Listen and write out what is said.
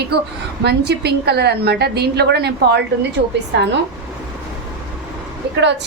మీకు మంచి pink colour అనమాట. దీంట్లో కూడా నేను ఫాల్ట్ ఉంది చూపిస్తాను. ఇక్కడ వచ్చి.